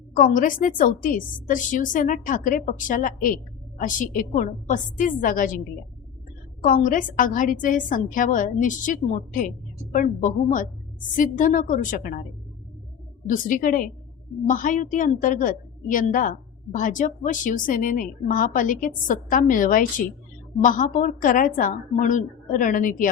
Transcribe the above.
काँग्रेसने 34 तर शिवसेना ठाकरे पक्षाला 1 अशी एकूण 35 जागा जिंकल्या. काँग्रेस आघाडीचे हे संख्याबळ निश्चित मोठे, पण बहुमत सिद्ध न करू शकणारे. दुसरीकडे महायुती अंतर्गत यंदा भाजप व शिवसेनेने महापालिकेत सत्ता मिळवायची, महापौर करायचा म्हणून रणनीती.